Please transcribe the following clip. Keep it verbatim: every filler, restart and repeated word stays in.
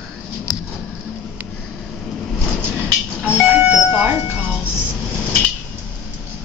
I like the fire calls.